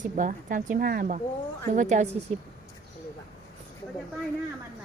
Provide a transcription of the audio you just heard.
10บ่35บ่หรือว่าจะเอา40 ก็จะป้ายหน้ามันน่ะ